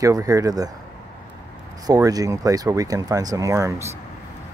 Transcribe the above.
Over here to the foraging place where we can find some worms.